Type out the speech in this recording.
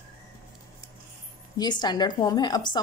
ये standard form है। अब सम।